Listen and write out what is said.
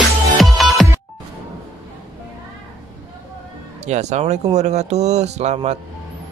Ya, assalamualaikum warahmatullahi wabarakatuh. Selamat